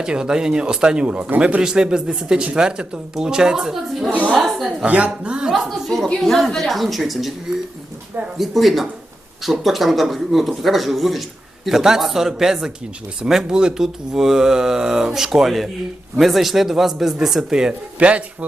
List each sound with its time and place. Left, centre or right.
0.0 s speech: centre
4.9 s speech: right
5.6 s speech: centre
8.4 s speech: centre; by 18.4 s right